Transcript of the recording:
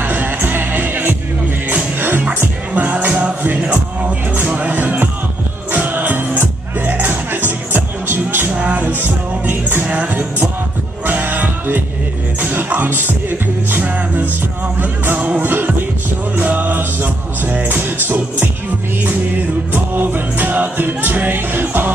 I give my loving on the run. Yeah, so don't you try to slow me down and walk around it. I'm sick of trying to strum along with your love songs, hey. So leave me here to pour another drink.